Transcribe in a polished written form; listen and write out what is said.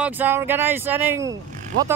Sa organize aning motor.